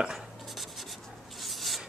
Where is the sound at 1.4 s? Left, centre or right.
Centre.